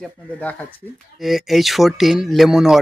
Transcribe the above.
আপনাদের দেখাচ্ছি। H14 lemon.